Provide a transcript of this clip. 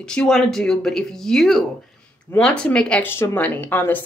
you want to do, but if you want to make extra money on the